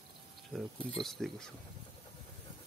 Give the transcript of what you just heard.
Чаа, хүн बसदिएको छ।